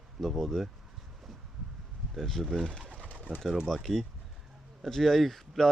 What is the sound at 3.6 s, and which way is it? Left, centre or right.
Speech, centre.